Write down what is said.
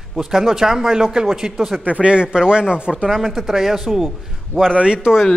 Buscando chamba y luego que el bochito se te friegue. Pero bueno, afortunadamente traía su guardadito.